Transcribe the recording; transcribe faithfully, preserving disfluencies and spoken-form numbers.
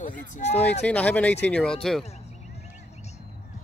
Still eighteen? I have an eighteen-year-old too.